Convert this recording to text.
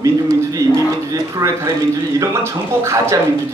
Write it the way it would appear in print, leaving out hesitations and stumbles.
민중민주주의, 인민민주주의, 프롤레타리아 민주주의 이런 건 전부 가짜 민주주의.